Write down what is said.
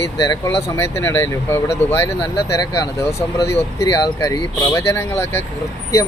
ഈ തിരക്കുള്ള സമയത്തിനിടയിൽ ഇപ്പോൾ ഇവിടെ ദുബായിൽ നല്ല തിരക്കാണ്. ദിവസം പ്രതി ഒത്തിരി ആൾക്കാർ. ഈ പ്രവചനങ്ങളൊക്കെ കൃത്യമായി.